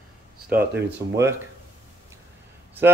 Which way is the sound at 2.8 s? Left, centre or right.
Centre.